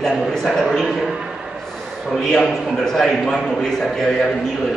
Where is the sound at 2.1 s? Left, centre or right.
Centre.